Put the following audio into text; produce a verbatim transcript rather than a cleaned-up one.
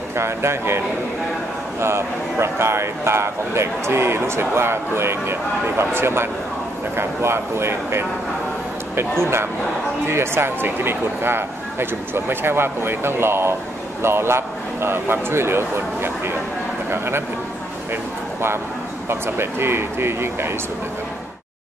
การได้เห็น ประกายตาของเด็กที่รู้สึกว่าตัวเองเนี่ยมีความเชื่อมั่นนะครับว่าตัวเองเป็น เป็นผู้นำที่จะสร้างสิ่งที่มีคุณค่าให้ชุมชนไม่ใช่ว่าตัวเองต้องรอรอรับความช่วยเหลือคนอย่างเดียวนะครับอันนั้นเป็นเป็นความความสำเร็จที่ที่ยิ่งใหญ่ที่สุดนะครับ